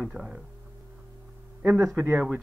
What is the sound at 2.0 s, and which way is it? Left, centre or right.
Speech, right.